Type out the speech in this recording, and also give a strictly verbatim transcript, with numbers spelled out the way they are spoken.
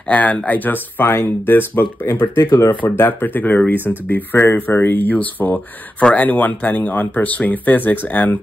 And I just find this book in particular for that particular reason to be very, very useful for anyone planning on pursuing physics and